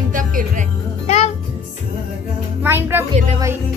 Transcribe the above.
Minecraft खेल रहे हैं, माइनक्राफ्ट खेल रहे हैं भाई।